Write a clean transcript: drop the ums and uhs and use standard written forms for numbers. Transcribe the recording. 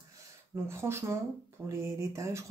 Donc franchement, pour les tarifs, je crois.